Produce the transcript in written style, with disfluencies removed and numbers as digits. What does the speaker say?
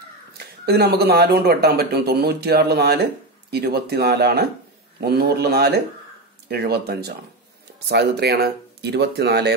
ഇത് നമുക്ക് 4 കൊണ്ട് വെട്ടാൻ പറ്റും. 96-ൽ 4 24 300-ൽ 4 75. സാധ്യത എത്രയാണ്? 24.